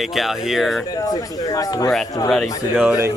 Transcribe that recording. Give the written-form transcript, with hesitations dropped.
Out here, we're at the Reading Pagoda.